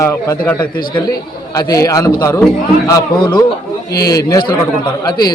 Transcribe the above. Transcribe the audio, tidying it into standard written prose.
పెద్ద గడ్డకు తీసుకెళ్ళి అది ఆనుపుతారు. ఆ పువ్వులు ఈ నేస్తులు కట్టుకుంటారు. అది.